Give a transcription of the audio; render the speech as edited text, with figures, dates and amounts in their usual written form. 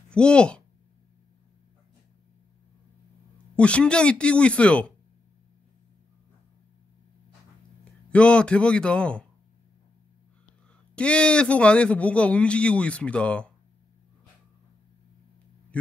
오! 오, 심장이 뛰고 있어요. 야, 대박이다. 계속 안에서 뭔가 움직이고 있습니다.